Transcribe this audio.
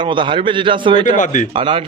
মতো হারিবে যেটা আছে ভাই, ওইটা মাদি। আর।